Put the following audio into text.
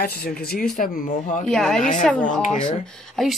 Atchison, because you used to have a mohawk. Yeah, I used to have an awesome. Hair. I used